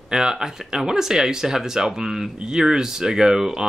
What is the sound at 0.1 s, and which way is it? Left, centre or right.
Speech, centre.